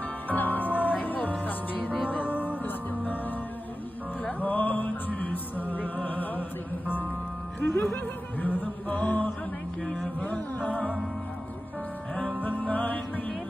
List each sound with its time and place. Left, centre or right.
0.3 s music: left
4.2 s music: left
7.7 s music: left
12.4 s music: left